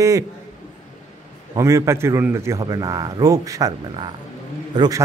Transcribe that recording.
হোমিওপ্যাথির উন্নতি হবে না, রোগ সারবে না। রোগ।